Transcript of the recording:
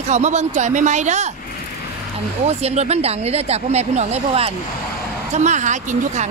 เข้ามาเบิ่งจอยใหม่ๆ เด้อ โอ้ เสียงรถมันดังเลยเด้อจ้ะ พ่อแม่พี่น้องเอ้ย เพราะว่าทำมาหากินอยู่ข้าง